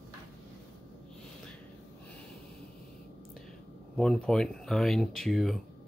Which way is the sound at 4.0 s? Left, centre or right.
Centre.